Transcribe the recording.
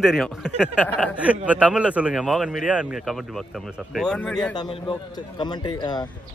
தெரியும். இப்போ தமிழ்ல சொல்லுங்க. மோகன் media and commentary box Tamil subscribe. மோகன் media Tamil box commentary.